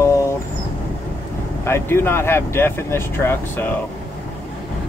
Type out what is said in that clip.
Old. I do not have DEF in this truck, so.